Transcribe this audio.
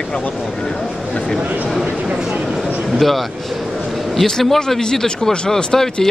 Работал у меня на фирме. Да. Если можно, визиточку вашу оставите.